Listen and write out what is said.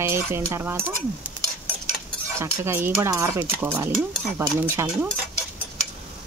అయిపోయిన తర్వాత చక్కగా ఇవి కూడా ఆరబెట్టుకోవాలి ఒక 10 నిమిషాలు.